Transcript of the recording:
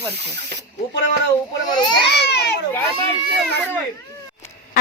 উপরে মারো, উপরে মারো, উপরে মারো, উপরে মারো।